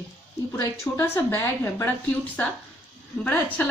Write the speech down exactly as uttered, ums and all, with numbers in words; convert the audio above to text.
ये पूरा एक छोटा सा बैग है, बड़ा क्यूट सा, बड़ा अच्छा।